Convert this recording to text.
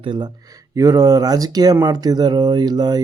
ಇಲ್ಲ. ಇವರು ರಾಜಕೀಯ ಮಾಡ್ತಿದ್ದಾರೋ ಇಲ್ಲ.